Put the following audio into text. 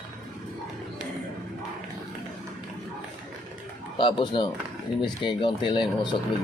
Tapos no, imbis kay konti lang yung usok.